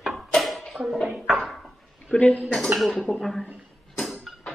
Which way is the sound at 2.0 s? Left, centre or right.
Left.